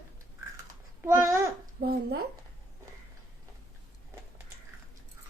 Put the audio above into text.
బాగుందా?